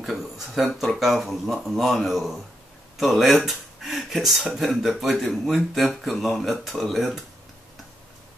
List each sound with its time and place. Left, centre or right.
0.0 s speech: centre